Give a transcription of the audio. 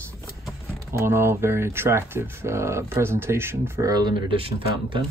All in all, very attractive presentation for our limited edition fountain pen.